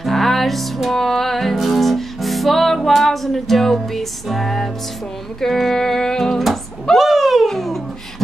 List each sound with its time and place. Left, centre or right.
0.0 s music: centre
5.4 s speech: centre
7.1 s a sound: centre